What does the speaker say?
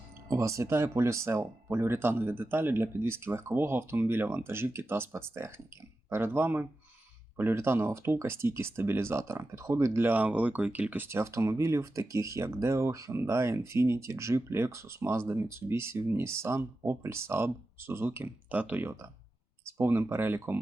Вас вітає Полісел – поліуретанові деталі для підвіски легкового автомобіля, вантажівки та спецтехніки. Перед вами поліуретанова втулка стійки стабілізатора. Підходить для великої кількості автомобілів, таких як Daewoo, Hyundai, Infiniti, Jeep, Lexus, Mazda, Mitsubishi, Nissan, Opel, Saab, Suzuki та Toyota. З повним переліком.